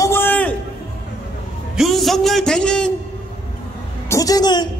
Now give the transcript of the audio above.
오늘 윤석열 대신 투쟁을.